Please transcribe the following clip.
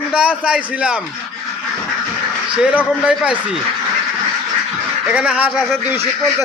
চাইছিলাম সেরকমটাই পাইছি। এখানে হাঁস আছে 250।